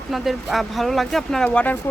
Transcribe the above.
আপনাদের ভালো লাগে আপনারা অর্ডার।